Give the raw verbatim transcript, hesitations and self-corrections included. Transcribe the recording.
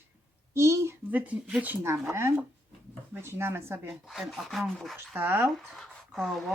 I wycinamy. Wycinamy sobie ten okrągły kształt, koło.